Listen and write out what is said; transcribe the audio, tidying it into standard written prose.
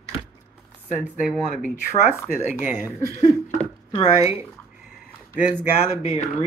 Since they want to be trusted again, right? There's got to be a